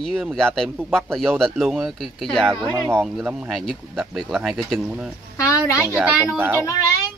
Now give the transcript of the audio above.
Với gà tìm thuốc bắc là vô địch luôn á, cái da của nó ngon dữ lắm, hai nhất đặc biệt là hai cái chân của nó. Thôi để người ta nuôi cho nó lớn.